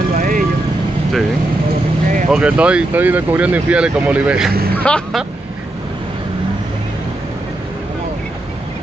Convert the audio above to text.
A ellos. Sí. O lo que sea. Porque estoy descubriendo infieles como Oliveira.